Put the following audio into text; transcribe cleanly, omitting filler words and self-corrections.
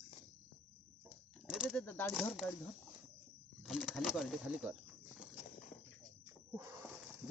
দে দে দে, দাড়ি ধর, দাড়ি ধর, খালি খালি কর, এটা খালি কর।